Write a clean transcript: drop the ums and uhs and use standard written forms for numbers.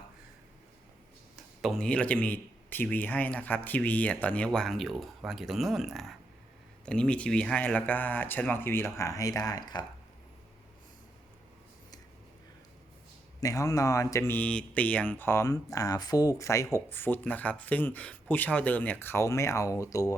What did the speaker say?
ตรงนี้เราจะมีทีวีให้นะครับทีวีอ่ะตอนนี้วางอยู่ตรงนู้น ตรงนี้มีทีวีให้แล้วก็ชั้นวางทีวีเราหาให้ได้ครับ ในห้องนอนจะมีเตียงพร้อมฟูกไซส์6ฟุตนะครับซึ่งผู้เช่าเดิมเนี่ยเขาไม่เอาตัว